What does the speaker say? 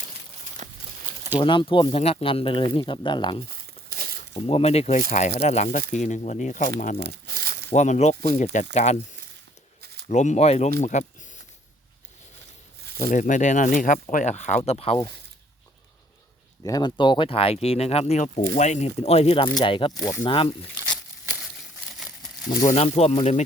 ตัวน้ำท่วมชะงักงันไปเลยนี่ครับ ด้านหลัง ผมก็ไม่ได้เคยถ่ายเขาด้านหลังสักทีหนึ่งวันนี้เข้ามาหน่อย ว่ามันรกเพิ่งจะจัดการ ล้มอ้อยล้มครับ ก็เลยไม่ได้นั่นนี่ครับอ้อยขาวตะเภา เดี๋ยวให้มันโตค่อยถ่ายอีกทีนะครับ นี่เขาปลูกไว้นี่เป็นอ้อยที่ลำใหญ่ครับอวบน้ำมันโดนน้ำท่วมมันเลยไม่